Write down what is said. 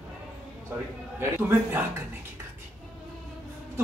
Sorry. तुम्हें प्यार करने की गलती।